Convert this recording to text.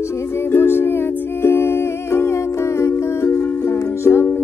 সে যে বসে আছে একা একা তার স্বপ্ন।